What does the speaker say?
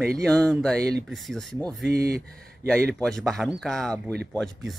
Ele anda, ele precisa se mover, e aí ele pode esbarrar num cabo, ele pode pisar.